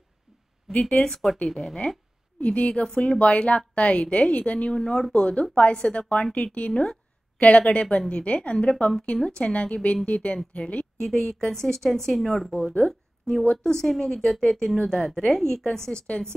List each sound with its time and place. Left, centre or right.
0.7 s speech: centre
1.8 s a woman's voice: left
6.7 s a woman's voice: left
7.3 s a woman's voice: left
11.0 s a woman's voice: centre
12.7 s speech: centre
16.1 s a woman's voice: left